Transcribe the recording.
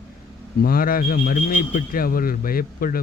மாறாக மறுமையை பற்றி அவர்கள் பயப்பட.